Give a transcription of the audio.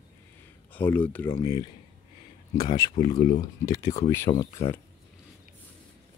হলুদ রঙের ঘাস ফুলগুলো দেখতে খুবই চমৎকার।